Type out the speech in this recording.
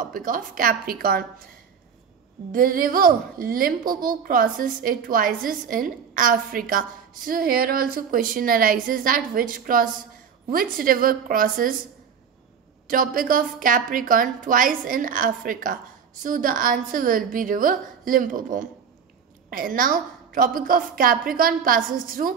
Tropic of Capricorn. The river Limpopo crosses it twice in Africa. So here also question arises that which river crosses Tropic of Capricorn twice in Africa? So the answer will be river Limpopo. And now Tropic of Capricorn passes through